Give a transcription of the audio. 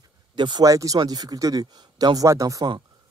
Des foyers qui sont en difficulté d'envoi d'enfants.